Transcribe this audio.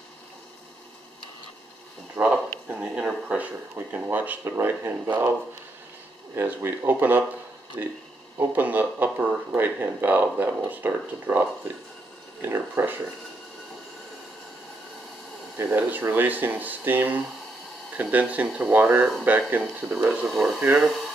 A drop in the inner pressure. We can watch the right-hand valve as we open the upper right-hand valve. That will start to drop the inner pressure. Okay, that is releasing steam condensing to water back into the reservoir here.